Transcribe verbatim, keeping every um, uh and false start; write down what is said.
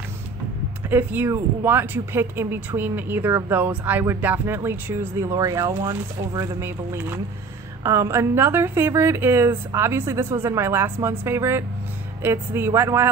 If you want to pick in between either of those, I would definitely choose the L'Oreal ones over the Maybelline. Um, another favorite is, obviously this was in my last month's favorite. It's the Wet n Wild.